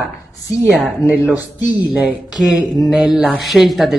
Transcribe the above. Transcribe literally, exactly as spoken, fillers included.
Sia nello stile che nella scelta del